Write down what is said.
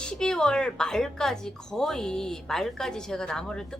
12월 말까지, 거의 말까지 제가 나무를